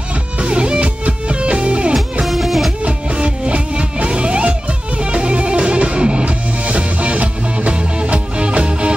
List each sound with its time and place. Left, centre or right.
0.4 s music: right
2.2 s music: centre
2.8 s music: right